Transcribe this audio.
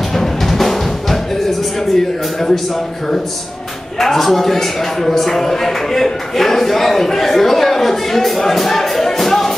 Is this going to be an every song occurrence? Is this what I can expect for the rest of the night? We only have like 3 left.